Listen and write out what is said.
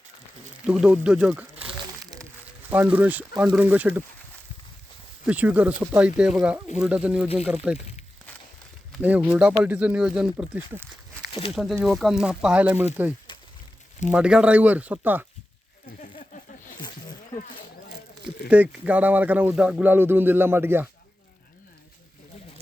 दुग्ध उद्योजक पांडुरंग शेठ पिशवीकर स्वतः इथे बघा हुरडाचं नियोजन करतायत. नाही, हुरडा पार्टीचं नियोजन प्रतिष्ठानच्या युवकांना पाहायला मिळतंय. मडग्या ड्रायव्हर स्वतः कित्येक गाडा मालकांना गुलाल उधळून दिला मडग्या.